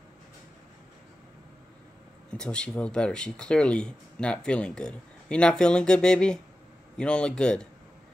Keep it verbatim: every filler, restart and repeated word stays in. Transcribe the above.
Until she feels better. She's clearly not feeling good. You're not feeling good, baby? You don't look good.